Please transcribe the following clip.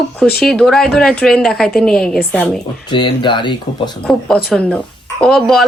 খুশি, দৌড়ায় দৌড়ায় ট্রেন দেখাইতে নিয়ে গেছে আমি। ট্রেন গাড়ি খুব পছন্দ, খুব পছন্দ। ও বল।